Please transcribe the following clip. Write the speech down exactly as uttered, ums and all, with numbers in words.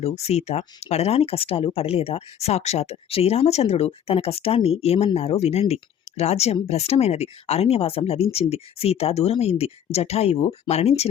సీత పడరాని కష్టాలు పడలేదా? సాక్షాత్ శ్రీరామచంద్రుడు తన కష్టాన్ని ఏమన్నారో వినండి. రాజ్యం భ్రష్టమైనది, అరణ్యవాసం లభించింది, సీత దూరమైంది, జటాయువు మరణించిన.